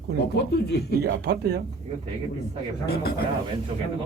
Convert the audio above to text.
그러니까. 아파트지. 이게 아파트야? 이거 되게 비싸게 팔는 거야. 왼쪽에는.